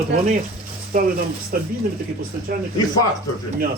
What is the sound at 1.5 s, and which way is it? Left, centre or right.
Speech, right.